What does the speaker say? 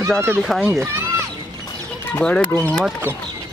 जाके दिखाएंगे बड़े गुम्बद को।